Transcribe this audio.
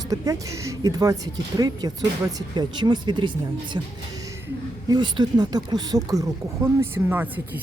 5 і 23 525. Чимось відрізняються. І ось тут на таку сокиру кухонну 17.